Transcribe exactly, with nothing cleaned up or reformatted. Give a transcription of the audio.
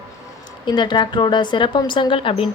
இந்த டிராக்டரோட சிறப்பம்சங்கள் அப்படின்னு.